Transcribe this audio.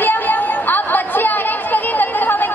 आप बच्चे अरेंज करिए, तब तक हम।